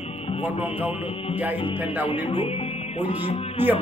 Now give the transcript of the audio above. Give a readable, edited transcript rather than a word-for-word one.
Wonno Ngawlo Ndiaye Pendaw nen ɗo, on njii ɓiyam.